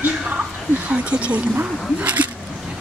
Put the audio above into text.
Ik ga een keer tegen.